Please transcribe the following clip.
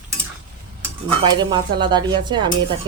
বাইরে মাছালা দাঁড়িয়ে আছে, আমি এটাকে।